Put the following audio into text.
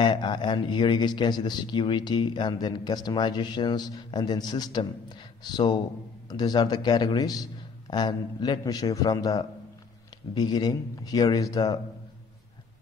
And here you guys can see the security and then customizations and then system. So these are the categories, and let me show you from the beginning. Here is the